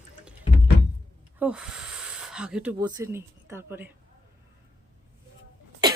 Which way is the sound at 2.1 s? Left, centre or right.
Centre.